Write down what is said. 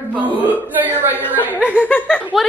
No, you're right, you're right. What